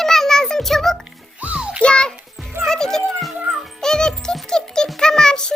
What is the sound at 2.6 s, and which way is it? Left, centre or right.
Music, centre.